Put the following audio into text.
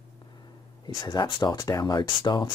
It says App Starter download started.